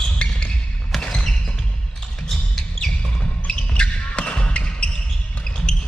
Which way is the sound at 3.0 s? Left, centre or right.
Left.